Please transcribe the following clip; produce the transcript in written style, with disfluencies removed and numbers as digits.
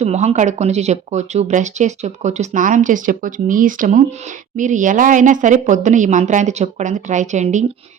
మొహం కడుక్కొని చెప్పుకోవచ్చు, బ్రష్ చేసి చెప్పుకోవచ్చు, స్నానం చేసి చెప్పుకోవచ్చు, మీ ఇష్టము. మీరు ఎలా అయినా సరే పొద్దున ఈ మంత్రాన్ని చెప్పుకోవడానికి ట్రై చేయండి.